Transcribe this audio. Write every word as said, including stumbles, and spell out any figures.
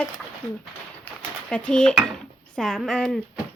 กะทิสามอัน